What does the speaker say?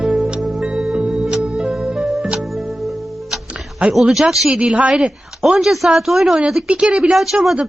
Ay olacak şey değil Hayri. Onca saat oyun oynadık, bir kere bile açamadım.